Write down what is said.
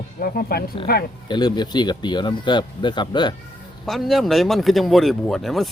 เราความฝันสู่ฟัง อย่าลืม FC กับเตียวนะมันก็เด้อครับเด้อ ฝันยามใดมันคือจังบ่ได้บวชเนี่ยมัน